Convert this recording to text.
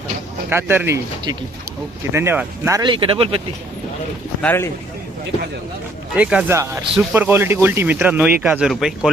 कातरणी. ठीक आहे, ओके, धन्यवाद. नारळी का डबल पत्ती? नारळी 1000. सुपर क्वालिटी गोल्टी मित्रांनो, 1000 रुपये.